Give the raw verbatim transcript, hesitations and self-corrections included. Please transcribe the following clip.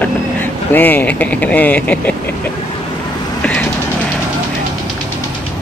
Nih, nih.